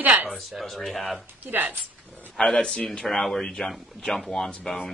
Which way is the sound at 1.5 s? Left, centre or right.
Right.